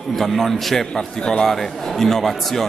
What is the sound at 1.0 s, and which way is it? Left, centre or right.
Speech, centre.